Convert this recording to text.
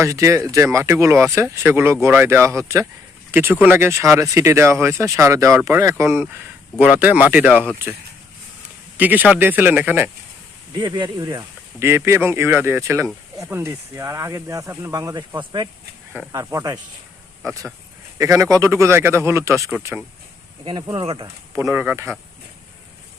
দিয়ে যে মাটিগুলো আছে সেগুলো গোড়ায় দেওয়া হচ্ছে। কিছুক্ষণ আগে সার ছিটে দেওয়া হয়েছে, সার দেওয়ার পরে এখন গোড়াতে মাটি দেওয়া হচ্ছে। কি কি সার দিয়েছিলেন এখানে? ডিএপি আর ইউরিয়া। ডিএপি এবং ইউরিয়া দিয়েছিলেন। এখন দিচ্ছি, আর আগে দেওয়া আছে আপনার বাংলাদেশ ফসফেট আর পটাশ। আচ্ছা, এখানে কতটুকু জায়গাতে হলুদ চাষ করছেন? এখানে 15 কাঠা। 15 কাঠা।